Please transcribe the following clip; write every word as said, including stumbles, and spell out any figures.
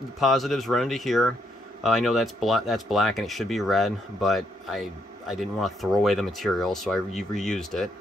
The positives run into here. Uh, I know that's black, that's black and it should be red, but I, I didn't want to throw away the material, so I re reused it.